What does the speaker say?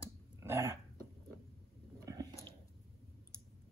There.